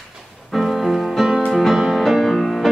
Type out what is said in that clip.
(no speech)